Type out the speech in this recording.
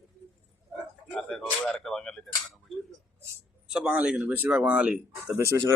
সব বাঙালি এখানে, বেশিরভাগ বাঙালি। তো বেশি বেশি করে।